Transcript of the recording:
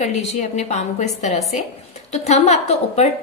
कर लीजिए अपने पाम को इस तरह से। तो थंब आपका ऊपर।